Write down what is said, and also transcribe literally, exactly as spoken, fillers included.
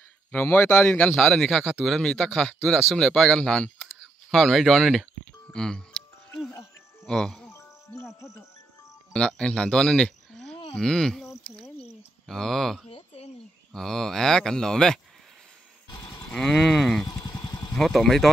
Ro moi tanin kan hlan ani kha kha tuna mi tak kha tuna sum le pai kan hlan nghal mai dawn ani. Um. Oh. Na in hlan dawn ani. Um. Oh. Oh, eh kan lawm ve. Um. Ho to mai dawn.